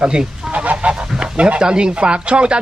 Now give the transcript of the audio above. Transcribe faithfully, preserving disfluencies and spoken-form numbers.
จานทิง นี่ครับจานทิงฝากช่องจาน